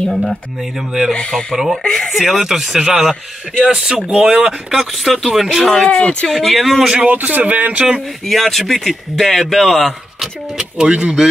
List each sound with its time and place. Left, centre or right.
0.1 s speech: centre
1.8 s speech: centre
2.2 s speech: centre
3.0 s speech: centre
3.6 s speech: right; by 5.9 s centre
5.9 s speech: left
6.2 s speech: centre
7.0 s speech: right
8.3 s speech: centre
10.6 s speech: right